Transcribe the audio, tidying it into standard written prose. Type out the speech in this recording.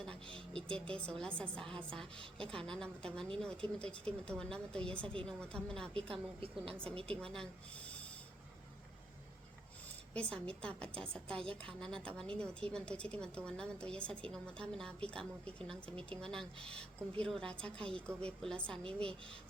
Vanaṃ. Iccete soḷasasahassā, yakkhā nānattavaṇṇino, iddhimanto jutimanto, vaṇṇavanto yasassino, modamānā abhikkāmuṃ, bhikkhūnaṃ samitiṃ vanaṃ. Vessāmittā pañcasatā, yakkhā nānattavaṇṇino, iddhimanto jutimanto, vaṇṇavanto yasassino, modamānā abhikkāmuṃ, bhikkhūnaṃ samitiṃ vanaṃ. Kumbhīro rājagahiko, vepullassa nivesanaṃ,